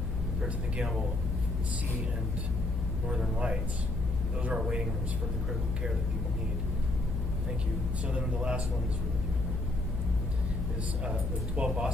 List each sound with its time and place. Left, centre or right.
0.4 s speech: centre
3.1 s speech: centre
8.1 s speech: centre
11.1 s speech: centre